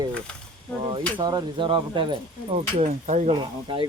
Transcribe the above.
5,000 reserve ಆಗ್ಬಿಟ್ಟವೆ. Okay, ಕಾಯಿಗಳು. ಕಾಯಿ.